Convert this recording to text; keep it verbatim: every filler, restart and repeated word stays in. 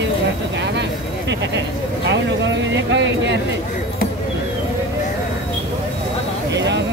කවුරු නොකර කෙනෙක් වගේ කියන්නේ. ඒ දවස්.